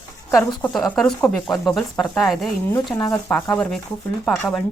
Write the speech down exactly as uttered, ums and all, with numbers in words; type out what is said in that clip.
ಕರಗಿಸ್ಕೊ ಕರಗಿಸ್ಕೋಬೇಕು. ಅದು ಬಬಲ್ಸ್ ಬರ್ತಾ ಇದೆ. ಇನ್ನೂ ಚೆನ್ನಾಗಿ ಅದು ಪಾಕ ಬರಬೇಕು, ಫುಲ್ ಪಾಕ.